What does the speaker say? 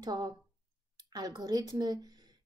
To algorytmy,